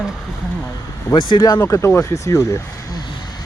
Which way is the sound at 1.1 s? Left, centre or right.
Left.